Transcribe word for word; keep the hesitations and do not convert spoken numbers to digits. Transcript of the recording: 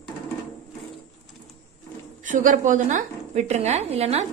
Sugar போதுன்னா விட்டுருங்க, இல்லைன்னா.